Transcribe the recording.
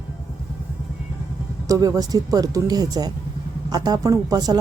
तो व्यवस्थित परतून घ्यायचा आहे. आता आपण उपासाला.